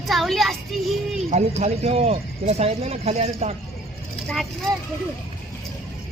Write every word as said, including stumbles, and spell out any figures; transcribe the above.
चावली असती ही. खाली खाली ठेव. तुला सांगितलं ना, खाली अरे टाक. टाकलं.